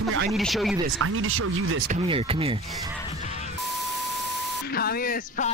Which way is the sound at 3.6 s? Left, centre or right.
Centre.